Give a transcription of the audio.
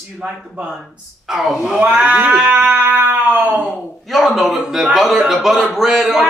You like the buns. Oh my wow! Y'all know the butter bread.